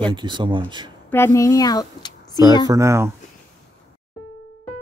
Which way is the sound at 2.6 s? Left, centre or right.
Centre.